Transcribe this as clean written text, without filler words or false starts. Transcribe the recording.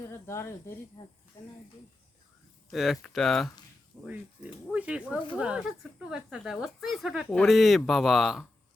একটা। ওই ছোট্ট বাচ্চাটা, ওর ছোট। ওরে বাবা।